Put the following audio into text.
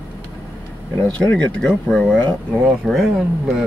And I was going to get the GoPro out and walk around, but